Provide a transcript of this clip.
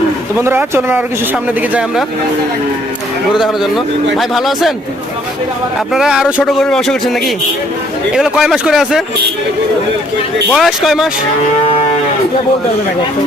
তো বন্ধুরা, চলুন আরো কিছু সামনের দিকে যাই আমরা গরু দেখানোর জন্য। ভাই, ভালো আছেন? আপনারা আরো ছোট গরুর ব্যবসা করছেন নাকি? এগুলো কয় মাস করে আছে? বয়স কয় মাস?